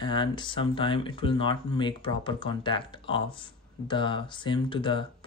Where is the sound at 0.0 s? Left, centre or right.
Centre.